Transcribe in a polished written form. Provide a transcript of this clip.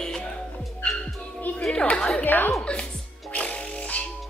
You don't like owls.